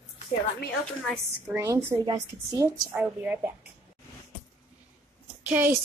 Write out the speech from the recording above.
Here, let me open my screen so you guys can see it. I will be right back. Okay,